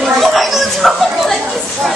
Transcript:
Oh my God!